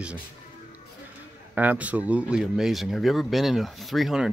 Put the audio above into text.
Absolutely amazing. Have you ever been in a 300?